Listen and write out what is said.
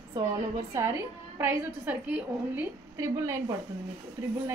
So all over sari price వచ్చేసరికి only 999 పడుతుంది మీకు. 999.